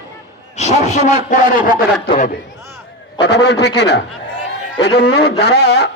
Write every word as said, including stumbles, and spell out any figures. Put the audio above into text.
সবসময় কোরআনের পক্ষে রাখতে হবে। কথা বলেন ঠিক কিনা? এজন্য যারা।